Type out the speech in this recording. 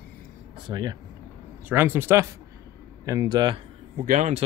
So yeah, let's run some stuff and we'll go until